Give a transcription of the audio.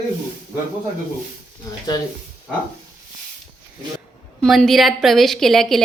घरपोच देसू. चालेल. हा. मंदिरात प्रवेश केल्या केल्या.